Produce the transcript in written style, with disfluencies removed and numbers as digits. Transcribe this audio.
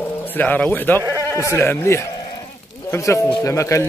السلعة راه وحده وسلعه مليحة، فهمت اخوت؟ لا ما كان.